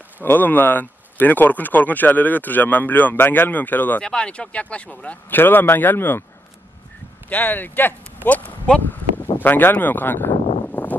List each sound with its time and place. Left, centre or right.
0.2 s speech: left
4.0 s speech: centre
5.4 s speech: left
7.2 s speech: left
8.9 s a sound: left